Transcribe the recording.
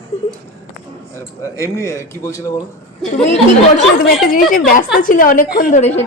এমনি কি বলছিলে বলো? তুমি কি করছিলে? তুমি একটা জিনিস নিয়ে ব্যস্ত ছিলে অনেকক্ষণ ধরে।